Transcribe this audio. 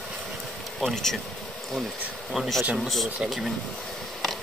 13'ü. 13. 13 Temmuz 2000.